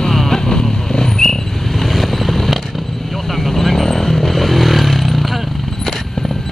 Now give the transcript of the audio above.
ああ、そうそうそう。予算が取れんかった。